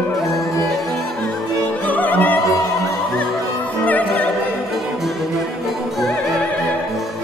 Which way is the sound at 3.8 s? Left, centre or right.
Left.